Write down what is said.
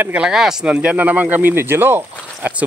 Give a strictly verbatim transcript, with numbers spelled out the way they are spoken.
Kalakas, nandyan na naman kami ni Jello. At